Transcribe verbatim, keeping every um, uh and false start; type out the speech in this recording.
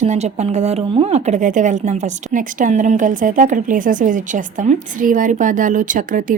అని చెప్పాను కదా రూము, అక్కడికైతే వెళ్తున్నాం ఫస్ట్. నెక్స్ట్ అందరం కలిసి అయితే అక్కడ ప్లేసెస్ విజిట్ చేస్తాం. శ్రీవారి పాదాలు, చక్రతీర్థం.